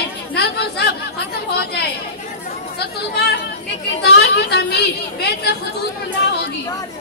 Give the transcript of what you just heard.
नज़्म ज़ब्त खत्म हो जाए तो तलबा के किरदार की तमीर बेहतर खतूत पर ना होगी।